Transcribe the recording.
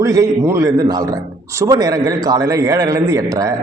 குளிகை 3லேருந்து 4:30. சுப நேரங்கள் காலையில் 7:30லேருந்து 8:30.